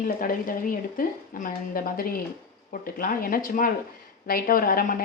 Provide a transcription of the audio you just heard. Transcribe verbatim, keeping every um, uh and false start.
தடவி தடவி எடுத்து நம்ம இந்த மாதிரி போட்டுக்கலாம். ஏன்னா சும்மா லைட்டாக ஒரு அரை மணி.